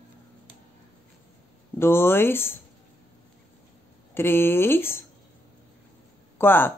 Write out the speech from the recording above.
2, 3, 4.